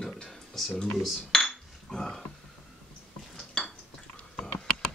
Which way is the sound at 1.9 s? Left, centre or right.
Centre.